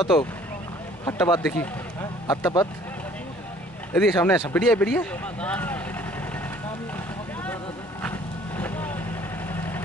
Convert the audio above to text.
তো হাতটা বাদ দেখি, হাতটা বাদ, এদিকে সামনে আসা, বেরিয়ে বেরিয়ে।